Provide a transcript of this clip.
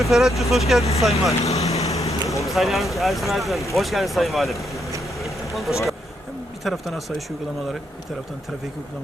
Ferhat Cüz, hoş geldiniz Sayın Valim. Komiser Yardımcısı Ersin Aydın, hoş geldiniz Sayın Valim. Bir taraftan asayiş uygulamaları, bir taraftan trafik uygulamaları.